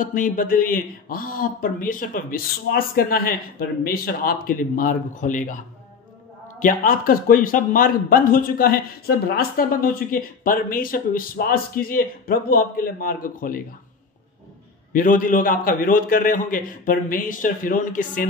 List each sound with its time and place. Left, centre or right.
0.0 s a man's voice: left
6.6 s a man's voice: left
14.9 s a man's voice: left